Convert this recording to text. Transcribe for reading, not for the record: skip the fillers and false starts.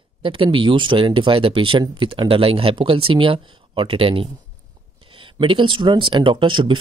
that can be used to identify the patient with underlying hypocalcemia or tetany. Medical students and doctors should be